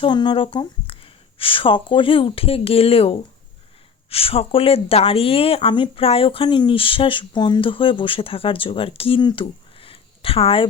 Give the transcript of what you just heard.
অন্যরকম। সকলে উঠে গেলেও সকলে দাঁড়িয়ে আমি প্রায় ওখানে নিঃশ্বাস বন্ধ হয়ে বসে থাকার জোগাড়, কিন্তু ঠায়।